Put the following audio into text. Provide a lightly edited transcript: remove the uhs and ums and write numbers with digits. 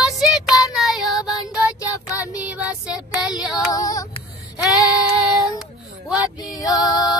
Mosika na yo, bandoki ya famille basepeli yo. Eh, wapi yo?